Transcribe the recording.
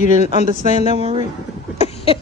You didn't understand that one, Rick?